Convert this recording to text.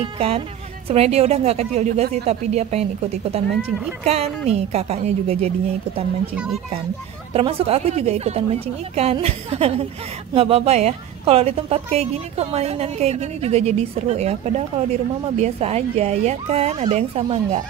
Ikan. Sebenarnya dia udah nggak kecil juga sih, tapi dia pengen ikut-ikutan mancing ikan nih. Kakaknya juga jadinya ikutan mancing ikan. Termasuk aku juga ikutan mancing ikan. Nggak apa-apa ya. Kalau di tempat kayak gini kok mainan kayak gini juga jadi seru ya. Padahal kalau di rumah mah biasa aja ya kan. Ada yang sama nggak?